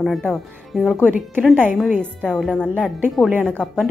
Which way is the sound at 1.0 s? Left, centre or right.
Right.